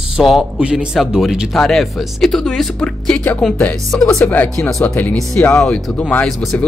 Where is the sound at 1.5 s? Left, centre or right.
Centre.